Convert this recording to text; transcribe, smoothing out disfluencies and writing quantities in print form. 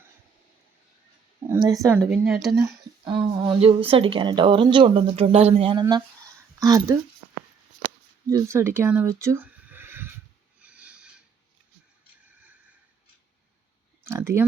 രസമുണ്ട്. പിന്നെ ഏട്ടന് ജ്യൂസ് അടിക്കാനായിട്ട് ഓറഞ്ച് കൊണ്ടുവന്നിട്ടുണ്ടായിരുന്നു. ഞാനെന്നാൽ അത് ജ്യൂസ് അടിക്കാമെന്ന് വെച്ചു. അധികം.